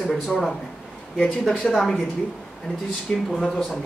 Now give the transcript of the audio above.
भेडसावणार नाही याची दक्षता आम्ही घेतली आणि ती स्कीम पूर्णत्वास आणली.